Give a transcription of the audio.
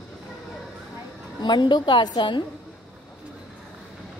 Mandukasana.